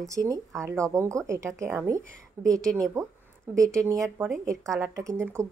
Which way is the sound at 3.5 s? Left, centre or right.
Right.